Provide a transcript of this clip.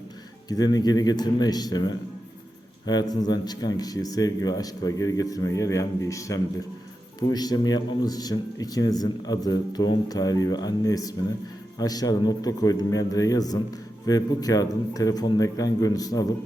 Gideni geri getirme işlemi, hayatınızdan çıkan kişiyi sevgi ve aşkla geri getirmeye yarayan bir işlemdir. Bu işlemi yapmamız için ikinizin adı, doğum tarihi ve anne ismini aşağıda nokta koyduğum yerlere yazın ve bu kağıdın telefonun ekran görüntüsünü alıp.